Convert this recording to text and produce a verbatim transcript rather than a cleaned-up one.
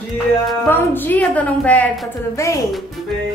Dia. Bom dia, dona Humberta, tudo bem? Tudo bem.